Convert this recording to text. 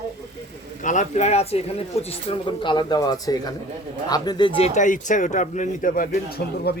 Colour প্রায় আছে এখানে 25টার মতন কালার দেওয়া আছে এখানে। আপনাদের যেটা ইচ্ছা ওটা আপনি নিতে পারবেন সুন্দরভাবে।